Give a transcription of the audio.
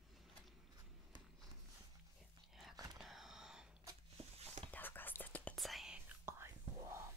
Ja, genau. Das kostet 10 Euro.